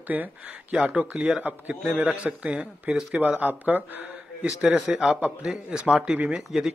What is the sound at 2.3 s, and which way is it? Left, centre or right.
Speech, centre.